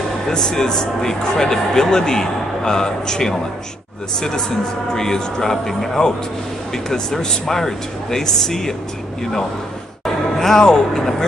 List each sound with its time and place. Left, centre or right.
0.3 s speech: centre
10.0 s speech: centre